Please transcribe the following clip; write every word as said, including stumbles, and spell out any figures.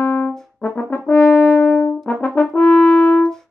(no speech)